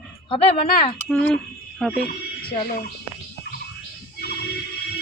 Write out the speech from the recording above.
হবে মানা? হুম, হবে। চলো।